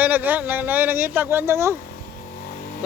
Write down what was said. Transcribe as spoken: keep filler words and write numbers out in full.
Nag na, na, nangita ko andong oh.